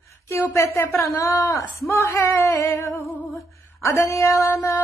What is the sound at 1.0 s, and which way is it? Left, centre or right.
A woman's voice, left.